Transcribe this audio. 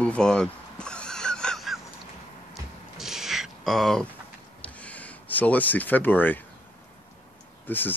Move on. So let's see, February. This is